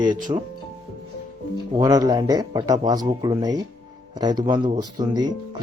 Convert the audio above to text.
చేయొచ్చు. ఓనర్ ల్యాండే, పట్టా పాస్బుక్లు ఉన్నాయి, రైతు బంధు వస్తుంది.